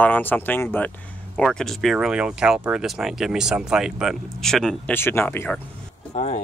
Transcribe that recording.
On something, but or it could just be a really old caliper. This might give me some fight, but it should not be hard. All right.